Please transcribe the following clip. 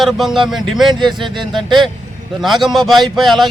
సందర్భంగా మేము డిమాండ్ చేసేది ఏంటంటే నాగమ్మ బాయిపై అలాగే.